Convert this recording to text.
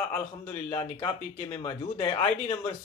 अल्हम्दुलिल्लाह निकाह पीके में मौजूद है। ID number.